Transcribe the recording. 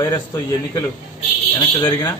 వైరస్తో ఈ ఎన్నికలు వెనక్కి జరిగిన.